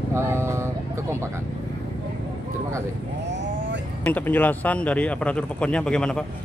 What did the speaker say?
Kekompakan. Terima kasih. Minta penjelasan dari aparatur pekonnya bagaimana, Pak?